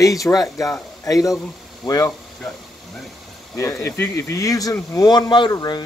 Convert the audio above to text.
Each rack got 8 of them? Well, Got many. Yeah, okay. If you're using one motor room,